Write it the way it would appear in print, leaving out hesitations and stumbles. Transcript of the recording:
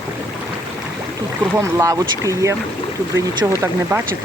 Тут кругом лавочки є, тут ви нічого так не бачите.